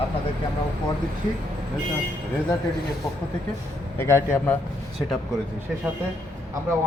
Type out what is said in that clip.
আপনাদেরকে আমরা উপহার দিচ্ছি রেজা ট্রেডিংয়ের পক্ষ থেকে। এই গাড়িটি আমরা সেট আপ করেছি। সেই সাথে আমরা।